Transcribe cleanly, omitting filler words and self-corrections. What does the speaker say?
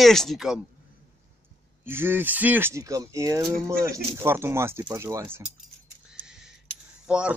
ММАшникам, UFC-шникам и ММАшникам. Фарту масти пожелай всем. Фарту.